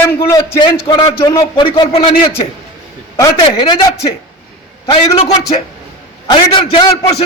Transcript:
গুলো চেঞ্জ করার জন্য পরিকল্পনা নিয়েছে, তাতে হেরে যাচ্ছে, তাই এগুলো করছে। আর এটা জেনারেল।